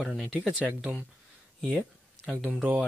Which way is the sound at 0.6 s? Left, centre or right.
Right.